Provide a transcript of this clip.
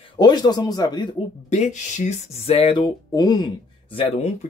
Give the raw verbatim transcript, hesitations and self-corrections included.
Hoje nós vamos abrir o B X zero um. zero um.